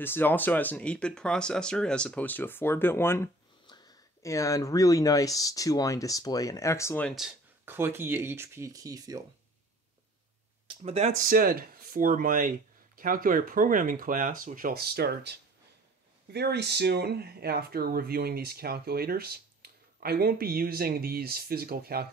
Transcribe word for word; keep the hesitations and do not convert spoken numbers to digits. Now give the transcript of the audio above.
This also has an eight bit processor as opposed to a four bit one, and really nice two-line display and excellent clicky H P key feel. But that said, for my calculator programming class, which I'll start very soon after reviewing these calculators, I won't be using these physical calculators.